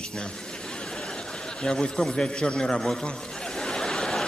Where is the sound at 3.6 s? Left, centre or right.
Centre.